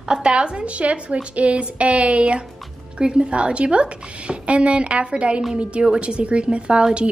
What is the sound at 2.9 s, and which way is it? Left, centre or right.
Speech, right.